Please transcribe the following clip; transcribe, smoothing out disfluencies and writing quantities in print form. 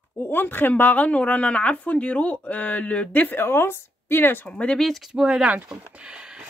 و untrennbaren، ورانا نعرفوا نديرو la différence بيناتهم. ماذا بيا تكتبوا هذا عندكم.